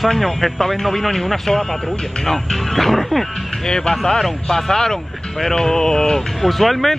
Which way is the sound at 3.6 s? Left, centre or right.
Left.